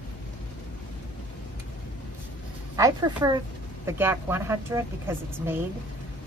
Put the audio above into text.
I prefer the GAC 100 because it's made.